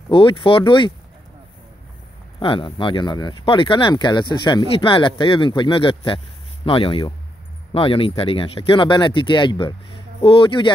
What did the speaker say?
Úgy, fordulj! Hát, nagyon aranyos. Palika, nem kell ez semmi. Itt mellette jövünk, vagy mögötte. Nagyon jó. Nagyon intelligensek. Jön a Benetiki egyből. Úgy, ügyes.